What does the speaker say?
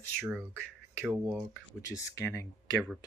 Stroke, Kilwalk, which is scan and get